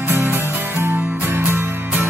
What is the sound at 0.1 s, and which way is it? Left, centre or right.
Music, right.